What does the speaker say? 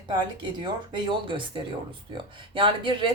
Rehberlik ediyor ve yol gösteriyoruz diyor. Yani bir